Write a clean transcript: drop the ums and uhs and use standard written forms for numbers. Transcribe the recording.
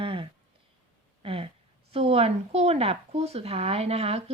ส่วนคู่อันดับคู่สุดท้ายนะคะ